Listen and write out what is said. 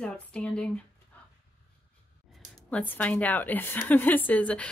Outstanding. Let's find out if this is